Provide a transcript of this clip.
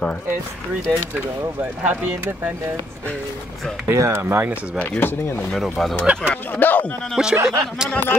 It's 3 days ago, but happy Independence Day. Yeah, Magnus is back. You're sitting in the middle, by the way. No! What you think?